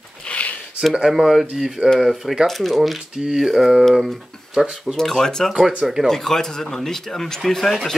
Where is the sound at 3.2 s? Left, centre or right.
Centre.